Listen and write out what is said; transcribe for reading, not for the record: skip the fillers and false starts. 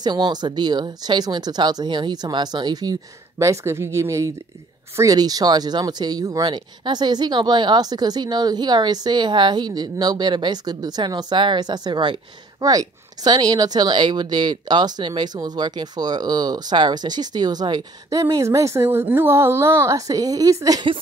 Wants a deal. Chase went to talk to him. He told my son, if you give me free of these charges, I'm gonna tell you who run it. I said, is he gonna blame Austin? Because he know he already said how he know better basically to turn on Cyrus. I said, right. Sonny ended up telling Ava that Austin and Mason was working for Cyrus, and she still was like, that means Mason knew all along. I said, he said,